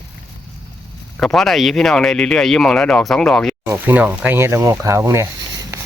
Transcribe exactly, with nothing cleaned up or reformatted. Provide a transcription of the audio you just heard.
ก็พอได้อยู่พี่น้องได้เรื่อยๆอยู่หมองละดอกสองดอกอยู่พี่น้องไข่เฮ็ดละโงกขาวพวกเนี้ย